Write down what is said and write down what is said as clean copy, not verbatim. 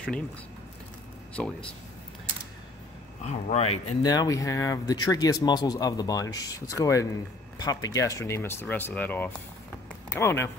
Gastrocnemius. Soleus. All right, and now we have the trickiest muscles of the bunch. Let's go ahead and pop the gastrocnemius, the rest of that off. Come on now.